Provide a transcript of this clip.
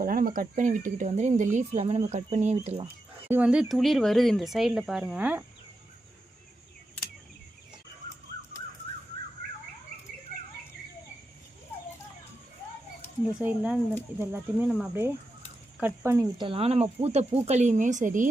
நம்ம கட் பண்ணி விட்டுக்கிட்டு வந்துட்டு இந்த லீஃப் எல்லாமே நம்ம கட் பண்ணியே விட்டுடலாம். இது வந்து துளிர் வருது இந்த சைடில் பாருங்கள். இந்த சைடில் இது எல்லாத்தையுமே நம்ம அப்படியே கட் பண்ணி விட்டலாம். நம்ம பூத்த பூக்களையுமே சரி.